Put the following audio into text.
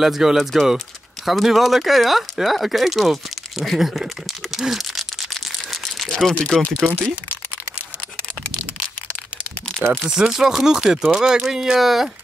Let's go, let's go. Gaat het nu wel lukken, ja? Ja? Oké, kom op. Komt-ie, komt-ie, komt-ie. Ja, het is wel genoeg dit hoor. Ik weet niet.